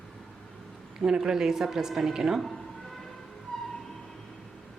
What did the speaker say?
இங்கனக்குள்ளே லேசாக ப்ரெஸ் பண்ணிக்கணும்.